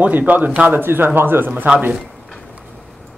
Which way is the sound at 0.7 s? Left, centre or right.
Right.